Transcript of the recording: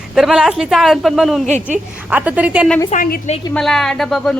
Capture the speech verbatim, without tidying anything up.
तर मला असली चाळण पण बनवून घ्यायची. आता तरी त्यांना मी सांगितलंय की मला डबा बनवून.